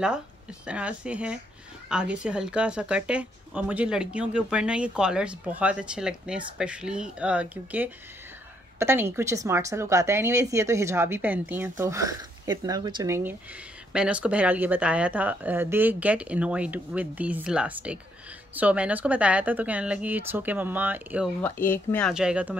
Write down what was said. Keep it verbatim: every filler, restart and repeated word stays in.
इस तरह से है, आगे से हल्का सा कट है। और मुझे लड़कियों के ऊपर ना ये कॉलर्स बहुत अच्छे लगते हैं, स्पेशली क्योंकि पता नहीं कुछ स्मार्ट सा लुक आता है। एनीवेज ये तो हिजाब ही पहनती हैं तो इतना कुछ नहीं है। मैंने उसको बहरहाल ये बताया था, they get annoyed with these elastic, so मैंने उसको बताया था तो कहने लगी it's okay मम्मा, एक में आ जाएगा तो।